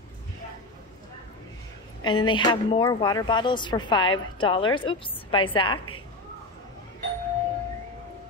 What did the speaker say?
And then they have more water bottles for $5. Oops, by Zach.